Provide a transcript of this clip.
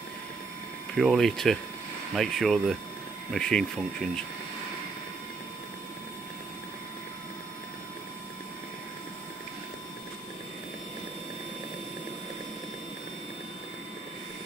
Purely to make sure the machine functions.